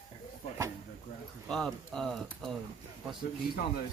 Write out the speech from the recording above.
Fucking the grass is Busted Pete.